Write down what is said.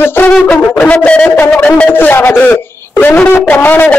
இஸ்ரவேல் குடும்பத்தோடே பண்ண உடன்படிக்கையாவது, என்னுடைய பிரமாணங்களை.